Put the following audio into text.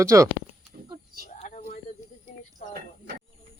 বুঝছো? আটা ময়দা দুধের জিনিস খাওয়াবো।